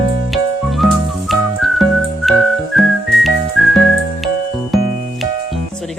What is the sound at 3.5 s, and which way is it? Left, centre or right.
Music, centre.